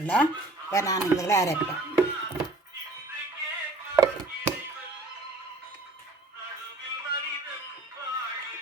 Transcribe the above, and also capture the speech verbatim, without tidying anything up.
இப்போ நான் இதில் அரைப்பேன்.